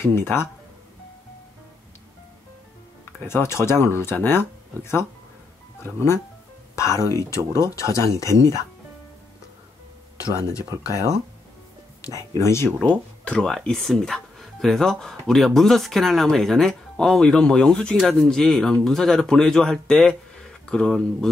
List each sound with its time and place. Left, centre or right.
0.1 s speech: left
3.3 s speech: left
6.7 s speech: left
10.2 s speech: left
12.4 s speech: left
12.8 s speech: centre
13.5 s speech: centre